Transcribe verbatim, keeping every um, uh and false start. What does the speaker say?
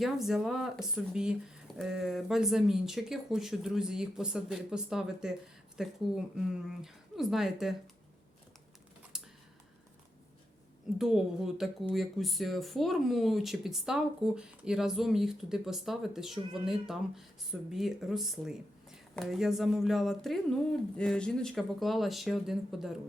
Я взяла собі е, бальзамінчики, хочу, друзі, їх посади, поставити в таку, м, ну, знаєте, довгу таку якусь форму чи підставку, і разом їх туди поставити, щоб вони там собі росли. Е, Я замовляла три, ну, е, жіночка поклала ще один в подарунок.